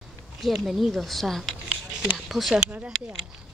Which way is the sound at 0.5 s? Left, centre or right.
Centre.